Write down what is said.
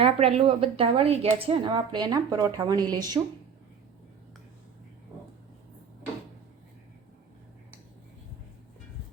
આપણા લુવા બધા વળી ગયા છે અને હવે આપણે એના પરોઠા વણી લઈશું.